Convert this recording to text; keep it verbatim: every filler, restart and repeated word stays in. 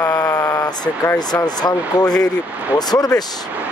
あ、世界遺産三幸平流恐るべし。